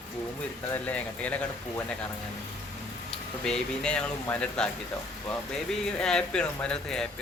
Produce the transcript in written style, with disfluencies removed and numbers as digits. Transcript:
ഭൂമി ഇരുട്ടതല്ലേ, എങ്ങോട്ടേലൊക്കെ പോവന്നെ കറങ്ങാൻ. അപ്പോൾ ബേബീനെ ഞങ്ങൾ ഉമ്മാന്റെ അടുത്ത് ആക്കിട്ടോ. അപ്പോൾ ബേബി ഹാപ്പിയാണ്, ഉമ്മാന്റെ അടുത്ത് ഹാപ്പി.